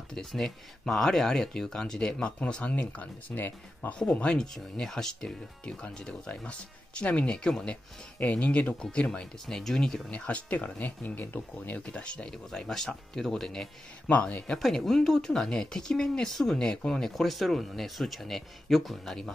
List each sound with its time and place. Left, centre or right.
0.1 s speech: centre
10.2 s speech: centre
14.0 s speech: centre
14.6 s speech: centre